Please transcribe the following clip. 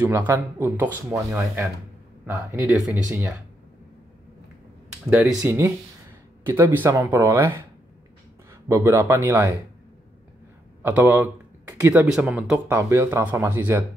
Dijumlahkan untuk semua nilai n. Nah, ini definisinya. Dari sini, kita bisa memperoleh beberapa nilai. Atau kita bisa membentuk tabel transformasi Z.